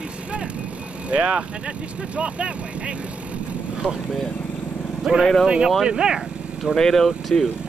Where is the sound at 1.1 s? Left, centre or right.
Right.